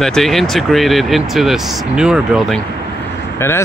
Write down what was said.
That they integrated into this newer building. And as